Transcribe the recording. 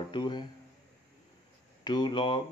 2 है, 2 log।